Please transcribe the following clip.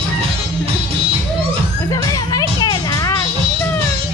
Unsa man na, Michael? Ah, sige na.